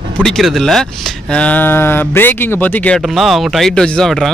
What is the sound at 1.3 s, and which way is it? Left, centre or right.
Speech, centre.